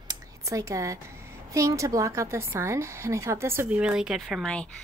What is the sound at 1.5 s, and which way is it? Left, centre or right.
A woman's voice, right.